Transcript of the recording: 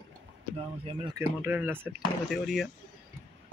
Nada más y nada menos que Montreal en la séptima categoría.